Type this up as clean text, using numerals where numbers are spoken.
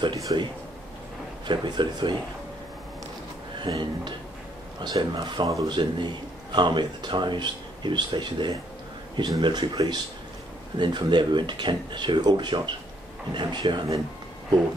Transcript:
33, February 33, and I said my father was in the army at the time. He was stationed there. He was in the military police. And then from there we went to Kent, to Aldershot in Hampshire, and then Borden.